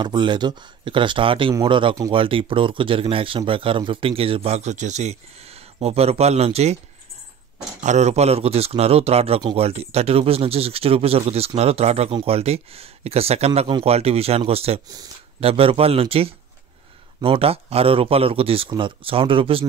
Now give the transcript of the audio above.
మార్పులు లేదు. ఇక్కడ స్టార్టింగ్ మూడో రకం క్వాలిటీ ఇప్పటి వరకు జరిగిన యాక్షన్ ప్రకారం 15 kg box వచ్చేసి 30 రూపాయల నుంచి 60 రూపాయల వరకు తీసుకున్నారు థర్డ్ రకం క్వాలిటీ. 30 రూపీస్ నుంచి 60 రూపీస్ వరకు తీసుకున్నారు థర్డ్ రకం క్వాలిటీ. ఇక సెకండ్ రకం క్వాలిటీ విషయానికి వస్తే 70 రూపాయల నుంచి 160 రూపాయల వరకు తీసుకున్నారు. 70 రూపీస్.